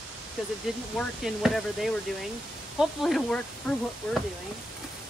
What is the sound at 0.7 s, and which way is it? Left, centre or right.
Speech, centre.